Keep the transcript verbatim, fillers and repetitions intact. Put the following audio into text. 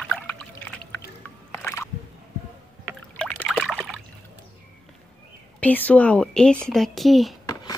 Pessoal, esse daqui.